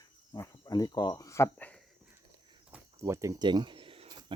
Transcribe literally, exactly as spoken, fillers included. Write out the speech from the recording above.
นะครับอันนี้ก็คัด ตัวเจ๋งๆ